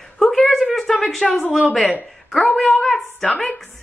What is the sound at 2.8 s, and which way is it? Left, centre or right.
Speech, centre.